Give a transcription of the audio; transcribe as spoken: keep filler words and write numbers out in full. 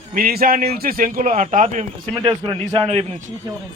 మీరు ఈశాన్య నుంచి శంకులు ఆ టాపి సిమెంట్ వేసుకురండి ఈశాన్య వైపు నుంచి.